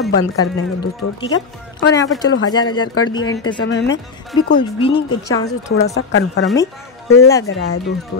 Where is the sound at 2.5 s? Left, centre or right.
Centre.